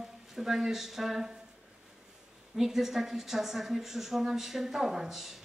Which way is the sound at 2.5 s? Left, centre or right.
Centre.